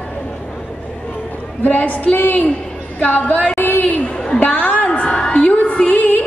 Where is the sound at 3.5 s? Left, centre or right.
Left.